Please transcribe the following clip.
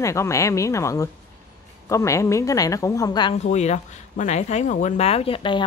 Này có mẻ miếng nè mọi người. Có mẻ miếng, cái này nó cũng không có ăn thua gì đâu. Mới nãy thấy mà quên báo chứ. Đây.